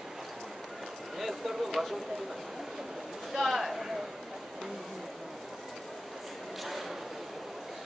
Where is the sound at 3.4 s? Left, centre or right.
Centre.